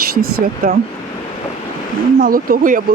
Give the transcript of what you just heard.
Свята. Мало того, я була.